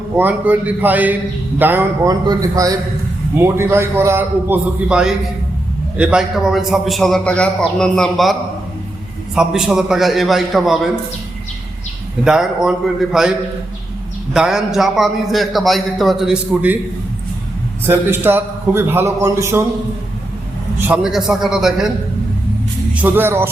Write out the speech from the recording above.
125, ডায়ন 125, modify করার উপযোগী bike. এই বাইকটা পাবেন 26,000 টাকা, পাবনার নাম্বার। 26,000 টাকা এই বাইকটা পাবেন, ডায়ন 125। ডায়ান জাপানি যে একটা বাইক দেখতে পাচ্ছেন, scooty, self start, খুবই ভালো কন্ডিশন। সামনেকার চাকাটা দেখেন, শুধু আর।